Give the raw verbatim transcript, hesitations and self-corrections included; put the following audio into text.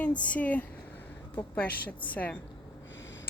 По-перше, це